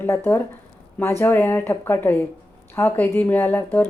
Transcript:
तर माझ्यावर येणारा ठपका टळेल. हा कैदी मिळाला तर.